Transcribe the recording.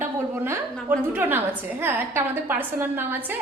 বলবো না, ওর দুটো নাম আছে। হ্যাঁ, একটা আমাদের পার্সোনাল নাম আছে।